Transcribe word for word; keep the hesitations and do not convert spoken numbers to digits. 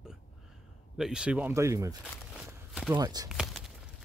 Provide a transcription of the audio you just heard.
Let you see what I'm dealing with. Right.